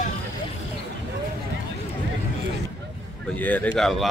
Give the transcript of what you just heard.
But yeah, they got a lot.